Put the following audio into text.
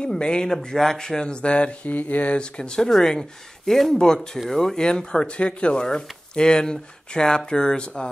Main objections that he is considering in Book 2, in particular in chapters